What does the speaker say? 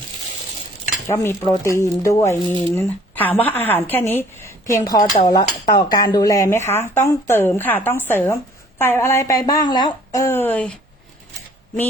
ก็มีโปรตีนด้วยมีถามว่าอาหารแค่นี้เพียงพอต่อการดูแลไหมคะ ต้องเสริมค่ะ ต้องเสริมใส่อะไรไปบ้างแล้ว เอ่ย มี